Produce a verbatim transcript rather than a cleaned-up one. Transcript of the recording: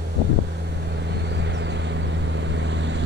(no speech)